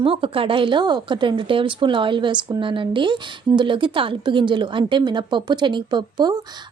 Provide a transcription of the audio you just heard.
ఒక కడాయిలో ఒక 2 టేబుల్ స్పూన్ల ఆయిల్ వేసుకున్నానండి. ఇందులోకి తాలింపు గింజలు అంటే మినప్పప్పు, శనగపప్పు,